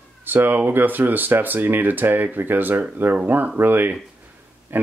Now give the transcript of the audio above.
So we'll go through the steps that you need to take because there weren't really any.